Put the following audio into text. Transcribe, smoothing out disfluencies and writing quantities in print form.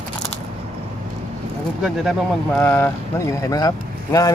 เพื่อนๆจะได้ไม่ต้องมานั่นอีกเห็นไหมครับ ง่าย